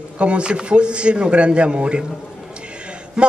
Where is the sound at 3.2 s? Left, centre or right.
Centre.